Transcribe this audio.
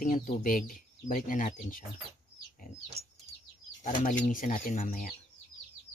Yung tubig, balik na natin siya. Ayan. Para malinisan natin mamaya.